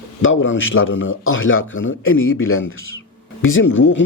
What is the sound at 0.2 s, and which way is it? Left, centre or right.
A man's voice, left.